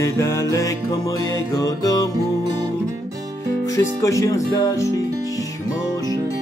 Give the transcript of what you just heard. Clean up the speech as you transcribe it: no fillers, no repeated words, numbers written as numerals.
Niedaleko mojego domu wszystko się zdarzyć może.